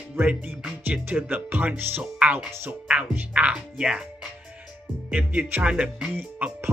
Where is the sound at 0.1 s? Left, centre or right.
Right.